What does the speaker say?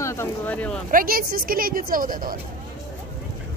Она там говорила? Рогеть скелетница вот это вот.